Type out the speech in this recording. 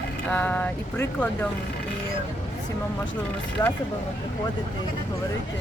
І прикладом, і всіма можливими засобами приходити і говорити.